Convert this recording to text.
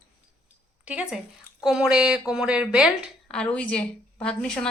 ঠিক আছে, কোমরের বেল্ট, আর ওই যে ভাগ্নি সোনা।